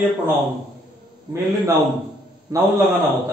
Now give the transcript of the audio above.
ये pronoun, mainly noun, noun लगाना होता।